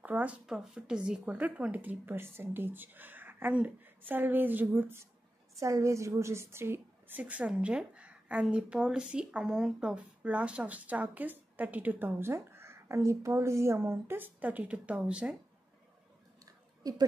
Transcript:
Gross profit is equal to 23 percentage. And salvaged goods is 3600 and the policy amount of loss of stock is 32,000 and the policy amount is 32,000. இப்போ.